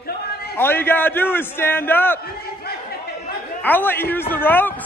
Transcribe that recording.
All you gotta do is stand up. I'll let you use the ropes.